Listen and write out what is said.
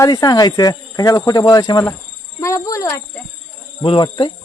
आधी सांगायचं, कशाला खोटं बोलायचं मला? मला बोलू वाटतंय. बोलू वाटतंय.